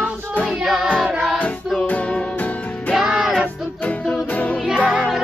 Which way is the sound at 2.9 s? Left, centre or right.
Centre.